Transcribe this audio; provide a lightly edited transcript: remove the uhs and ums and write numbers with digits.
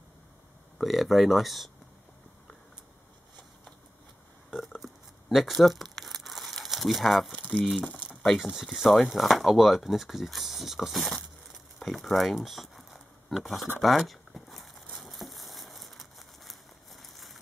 But yeah, very nice. Next up, we have the Basin City sign. I will open this because it's got some paper frames in a plastic bag.